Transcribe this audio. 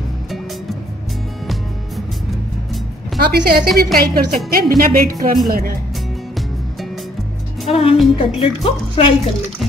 आप इसे ऐसे भी फ्राई कर सकते हैं बिना ब्रेड क्रम्ब लगाए। अब हम इन कटलेट को फ्राई कर लेते हैं।